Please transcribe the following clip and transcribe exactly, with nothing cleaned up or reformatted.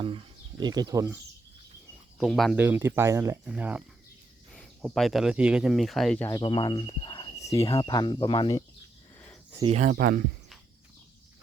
เอกชน โรงพยาบาลเดิมที่ไปนั่นแหละนะครับ พอไปแต่ละทีก็จะมีค่าใช้จ่ายประมาณ สี่ห้าพันประมาณนี้ สี่ห้าพัน